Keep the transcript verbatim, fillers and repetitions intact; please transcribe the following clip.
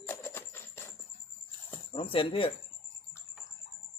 ขนมเส้นพี่